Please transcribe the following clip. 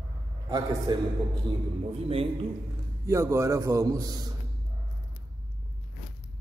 Aquecemos um pouquinho para o movimento e agora vamos.